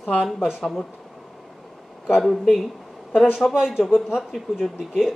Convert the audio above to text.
স্থান বা সামর্থ্য কারুর নেই, তারা সবাই জগদ্ধাত্রী পুজোর দিকে।